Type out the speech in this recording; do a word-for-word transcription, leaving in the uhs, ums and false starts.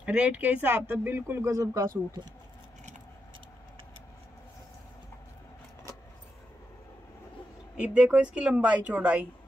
Rate के हिसाब तो बिल्कुल गजब का सूट है। अब देखो इसकी लंबाई चौड़ाई।